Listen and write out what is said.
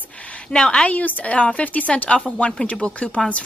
Now, I used 50 cents off of one printable coupons.